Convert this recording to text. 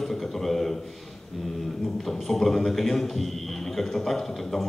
Которая ну, там, собраны на коленке или как-то так, то тогда.